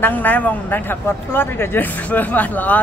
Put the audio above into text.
ដឹងដែរបងមិនដឹងថាគាត់ភ្លាត់ឬក៏យើងធ្វើបានល្អ។